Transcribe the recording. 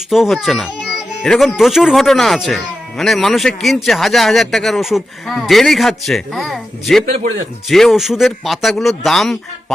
সুস্থও হচ্ছে না। এরকম প্রচুর ঘটনা আছে, মানে মানুষে কিনছে হাজার হাজার টাকার ওষুধ ডেলি খাচ্ছে, যে ওষুধের পাতাগুলোর দাম।